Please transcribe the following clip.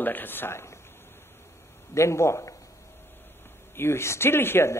That aside. Then what? You still hear